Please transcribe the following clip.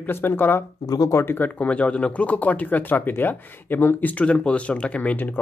Replacement করা, glucocorticoid কমে যাওয়ার জন্য গ্লুকোকর্টিকয়েড থেরাপি দেওয়া এবং ইস্ট্রোজেন প্রজেস্টেরনটাকে মেনটেন।